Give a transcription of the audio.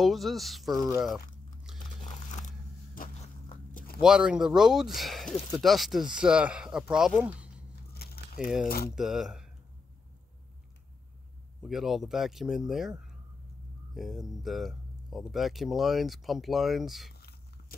Hoses for watering the roads if the dust is a problem. And we'll get all the vacuum in there and all the vacuum lines, pump lines.